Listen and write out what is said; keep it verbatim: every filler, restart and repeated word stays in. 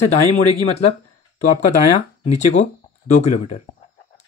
से दाएं मुड़ेगी मतलब तो आपका दायां नीचे को दो किलोमीटर।